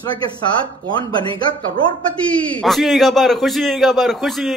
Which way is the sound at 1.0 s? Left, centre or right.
Centre.